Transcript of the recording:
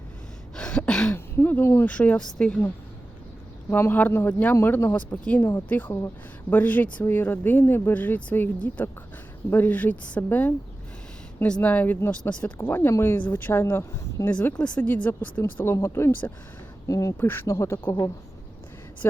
Ну, думаю, що я встигну. Вам гарного дня, мирного, спокійного, тихого. Бережіть свої родини, бережіть своїх діток, бережіть себе. Не знаю, відносно святкування. Ми, звичайно, не звикли сидіти за пустим столом, готуємося пишного такого.